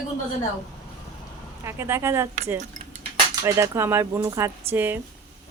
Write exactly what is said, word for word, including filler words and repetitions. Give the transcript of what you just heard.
কাকে দেখা যাচ্ছে? ওই দেখো আমার বুনু খাচ্ছে।